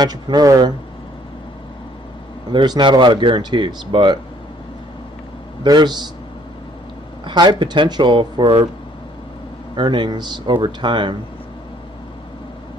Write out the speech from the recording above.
Entrepreneur, there's not a lot of guarantees, but there's high potential for earnings over time.